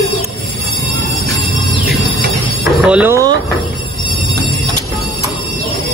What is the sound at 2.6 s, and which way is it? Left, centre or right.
Speech, centre.